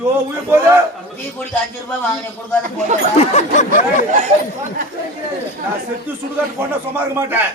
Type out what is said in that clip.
ஐயோ, உயிர் போகுது. டீ குடிக்க 5 ரூபாய் வாங்கினேன், கொடுக்காத போயிடா. நான் செத்து சுடுகாட்டு போனா சும்மா இருக்க மாட்டேன்.